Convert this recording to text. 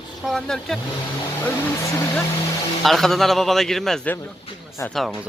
Falan derken ömrümüz çürüdü. Arkadan araba bana girmez değil mi? Yok, girmez. Ha, tamam o zaman.